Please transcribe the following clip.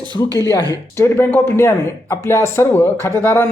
सुरू केली आहे. State bank of इंडियाने आपल्या सर्व खातेदारांना.